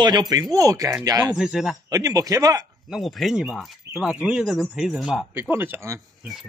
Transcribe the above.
我要被我干的。那我陪谁呢？你莫开怕。那我陪你嘛，是吧？总有个人陪人嘛。被关了讲。